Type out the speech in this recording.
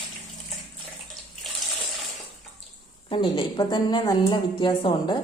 കണ്ടില്ലേ, ഇപ്പം തന്നെ നല്ല വ്യത്യാസമുണ്ട്.